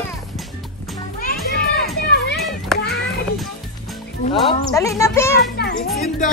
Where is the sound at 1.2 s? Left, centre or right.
Left.